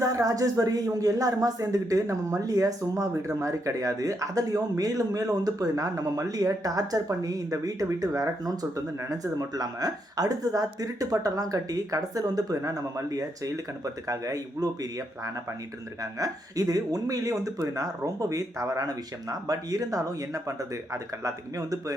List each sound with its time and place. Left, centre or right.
0.0 s speech: right